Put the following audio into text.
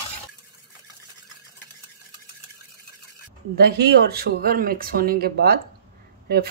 दही और sugar mix होने के बाद।